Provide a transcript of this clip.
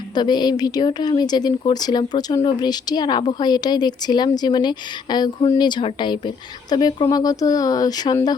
তবে এই ভিডিওটা আমি যেদিন করছিলাম প্রচণ্ড বৃষ্টি আর আবহাওয়া এটাই দেখছিলাম যে মানে ঘূর্ণিঝড় টাইপের। তবে ক্রমাগত সন্ধ্যা।